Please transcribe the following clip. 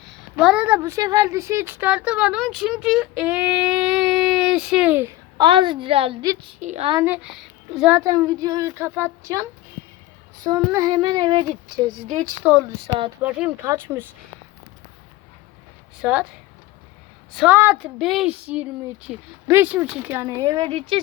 Bu arada bu sefer dışarı çıkartamadım çünkü az geldik. Yani zaten videoyu kapatacağım. Sonra hemen eve gideceğiz. Geç oldu saat. Bakayım kaçmış saat. Saat 5:22. 5.30 yani eve gideceğiz.